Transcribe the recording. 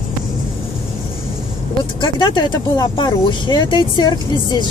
Вот когда-то это была парохия этой церкви, здесь